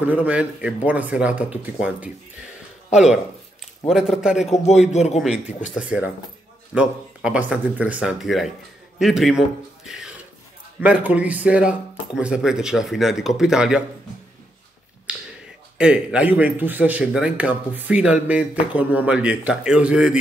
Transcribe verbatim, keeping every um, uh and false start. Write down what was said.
Romain e buona serata a tutti quanti. Allora, vorrei trattare con voi due argomenti questa sera, no? Abbastanza interessanti direi. Il primo, mercoledì sera, come sapete, c'è la finale di Coppa Italia e la Juventus scenderà in campo finalmente con una maglietta e oserei dire